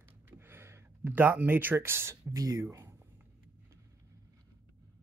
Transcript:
Dot matrix view.